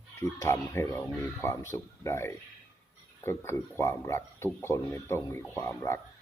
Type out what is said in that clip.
ที่ทำให้เรามีความสุขได้ ก็คือความรักทุกคนต้องมีความรัก